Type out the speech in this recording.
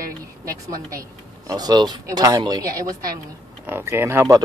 Next Monday. Oh, so it was timely. Yeah, it was timely. Okay, and how about the